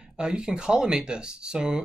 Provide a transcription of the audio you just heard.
You can collimate this. So